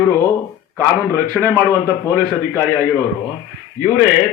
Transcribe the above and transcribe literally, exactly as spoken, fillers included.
ಇವರು ಕಾನೂನು ರಕ್ಷಣೆ ಮಾಡುವಂಥ ಪೊಲೀಸ್ ಅಧಿಕಾರಿ ಆಗಿರೋರು ಇವರೇ.